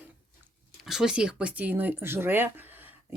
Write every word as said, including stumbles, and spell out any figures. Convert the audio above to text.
Щось їх постійно жре.